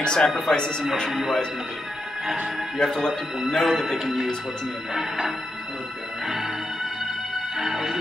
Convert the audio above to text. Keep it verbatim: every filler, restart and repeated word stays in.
Sacrifices in what your U I is gonna be. You have to let people know that they can use what's in the environment. Oh god.